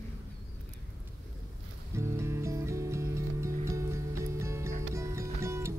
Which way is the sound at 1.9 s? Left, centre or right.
Centre.